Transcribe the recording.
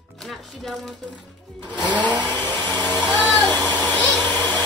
Now she got one too.